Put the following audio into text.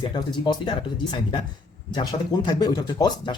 একটা হচ্ছে জি cos theta আর একটা হচ্ছে জি সাইন থিটা। যার সাথে কোণ থাকবে ওইটা হচ্ছে কস, যার